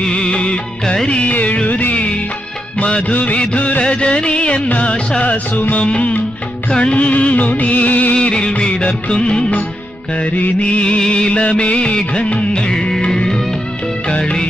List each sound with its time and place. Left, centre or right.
0.1 s music of bollywood: centre
2.8 s music of bollywood: left
5.6 s music: left
5.9 s music of bollywood: left
8.1 s music of bollywood: centre
12.7 s music: centre